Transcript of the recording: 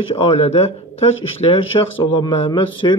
Ailədə tək işləyən şəxs olan Məhəmməd Hüseynov.